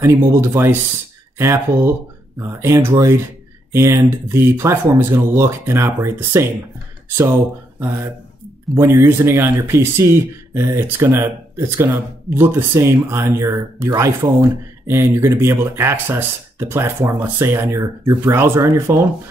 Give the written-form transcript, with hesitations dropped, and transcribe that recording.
Any mobile device, Apple, Android, and the platform is going to look and operate the same. So when you're using it on your PC, it's gonna look the same on your iPhone, and you're going to be able to access the platform, let's say on your browser on your phone.